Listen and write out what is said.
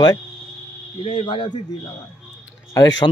ভাই? এরা এই বাড়ি আছে দিলা ভাই। আর এই।